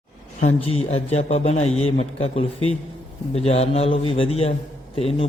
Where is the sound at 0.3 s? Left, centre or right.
Left.